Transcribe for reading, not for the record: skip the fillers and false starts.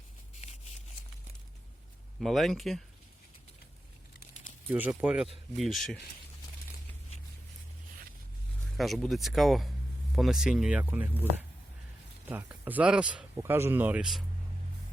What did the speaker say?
Маленькі і вже поряд більші. Кажу, буде цікаво по насінню, як у них буде. Так, а зараз покажу Норріс.